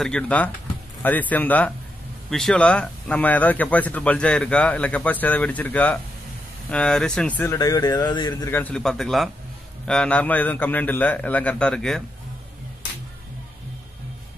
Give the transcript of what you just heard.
Circuit தான், அதே same தான். விஷுவலாக நம்ம ஏதாவது கெப்பாசிட்டர் பல்ஜாக இருக்கா, இல்லை கெப்பாசிட்டர் ஏதாவது வெடிச்சிருக்கா, ரெசிஸ்டன்ஸ் இல்லை டையோடு ஏதாவது எரிஞ்சிருக்கான்னு சொல்லி பார்த்துக்கலாம். நார்மலாக எதுவும் கம்ப்ளைண்ட் இல்லை, எல்லாம் கரெக்டாக இருக்குது.